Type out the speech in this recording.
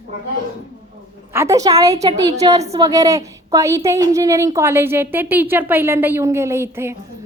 आता शाळेच्या टीचर्स वगैरे, इथे इंजिनिअरिंग कॉलेज आहे, ते टीचर पहिल्यांदा येऊन गेले इथे.